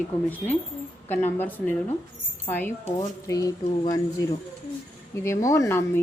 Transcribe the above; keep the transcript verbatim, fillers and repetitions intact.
Machine ఇక్కడ numbers ఉన్నాయి చూడు five four three two one zero ఇదేమో నమ్మి.